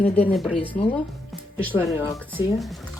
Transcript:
Ніде не бризнуло, пішла реакція.